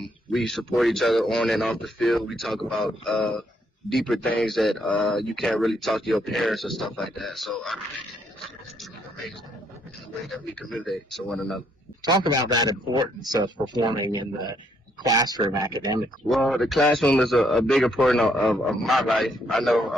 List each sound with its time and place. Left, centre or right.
0.3 s speech: centre
10.2 s speech: centre
12.0 s a man's voice: centre
16.3 s speech: centre